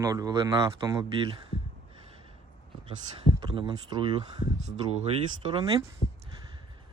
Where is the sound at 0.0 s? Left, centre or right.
Centre.